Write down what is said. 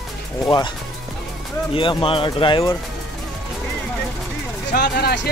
वाह, ये हमारा ड्राइवर।